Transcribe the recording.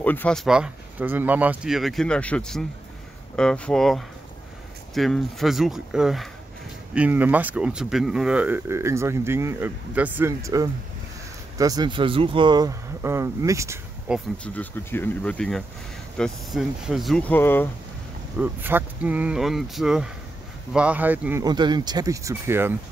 Unfassbar. Da sind Mamas, die ihre Kinder schützen vor dem Versuch, ihnen eine Maske umzubinden oder irgend solchen Dingen. Das sind Versuche, nicht offen zu diskutieren über Dinge. Das sind Versuche, Fakten und Wahrheiten unter den Teppich zu kehren.